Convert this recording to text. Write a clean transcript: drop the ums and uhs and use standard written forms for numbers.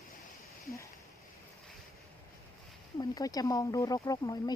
นะ มันก็จะมองดูรกๆหน่อยไม่